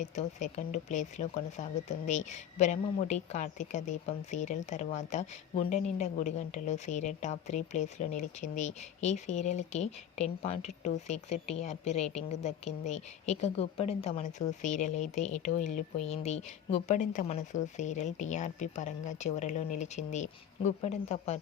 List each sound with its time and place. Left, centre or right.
0.0 s a woman's voice: left